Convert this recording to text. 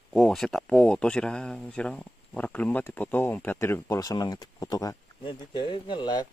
Kok saya tak foto sira, sira ora gelem banget dipoto, batir pol seneng dipoto kak. Nek di dhewe nge-live.